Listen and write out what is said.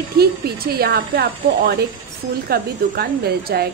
ठीक पीछे यहाँ पे आपको और एक फूल का भी दुकान मिल जाएगा।